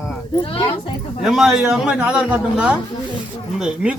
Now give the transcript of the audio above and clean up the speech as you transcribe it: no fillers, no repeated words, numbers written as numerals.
ఏమ్మా, ఈ అమ్మాయికి ఆధార్ కార్డు ఉందా? ఉంది. మీకు.